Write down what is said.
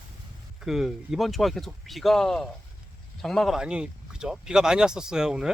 이번 주가 계속 비가, 장마가 많이, 그죠? 비가 많이 왔었어요, 오늘.